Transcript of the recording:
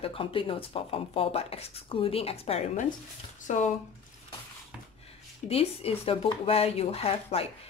The complete notes for Form 4, but excluding experiments. So this is the book where you have like